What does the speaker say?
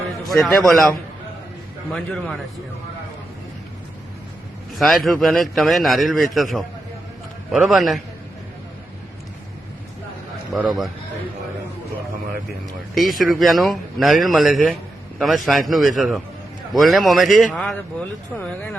શેઠને બોલાવ. મંજૂર માણસ છે. 60 રૂપિયાનું એક તમે નારિયેલ વેચો છો, બરોબર ને? બરોબર. 30 રૂપિયાનું નારિયેલ મળે છે, તમે 60નું વેચો છો. બોલને મોમેથી. હા, તો બોલું જ છું મેં કઈ.